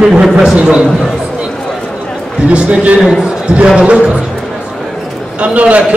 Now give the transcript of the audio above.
In her dressing room. Did you sneak in and did you have a look? I'm not a